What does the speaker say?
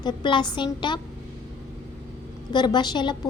तर प्लासेंटा गर्भाशयाला.